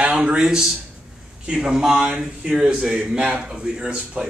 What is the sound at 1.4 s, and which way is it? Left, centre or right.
A man's voice, centre.